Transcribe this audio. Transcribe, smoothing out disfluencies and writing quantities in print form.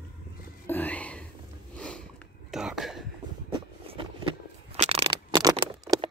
Так.